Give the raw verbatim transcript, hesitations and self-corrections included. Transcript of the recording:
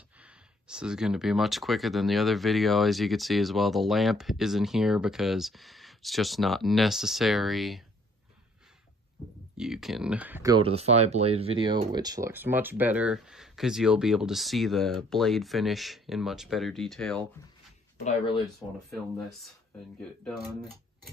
This is going to be much quicker than the other video. As you can see as well, the lamp isn't here because it's just not necessary. You can go to the five blade video, which looks much better because you'll be able to see the blade finish in much better detail. But I really just want to film this and get it done.